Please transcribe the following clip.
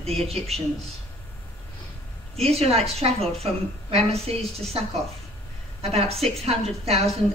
The Egyptians. The Israelites travelled from Ramesses to Succoth, about 600,000